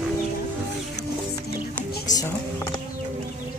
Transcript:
I think so.